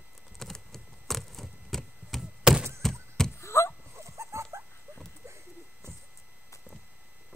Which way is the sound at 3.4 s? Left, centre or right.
Left.